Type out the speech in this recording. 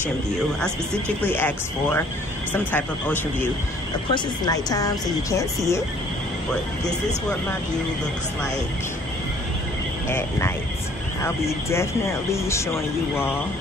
Ocean view. I specifically asked for some type of ocean view. Of course, it's nighttime, so you can't see it, but this is what my view looks like at night. I'll be definitely showing you all.